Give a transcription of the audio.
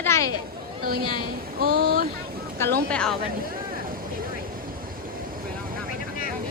ได้ตัวใหญ่โอ้ยก็ลงไปเอาบัดนี้